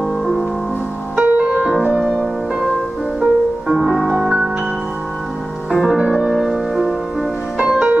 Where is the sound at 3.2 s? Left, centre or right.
Centre.